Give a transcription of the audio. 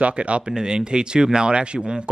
Suck it up into the intake tube. Now it actually won't go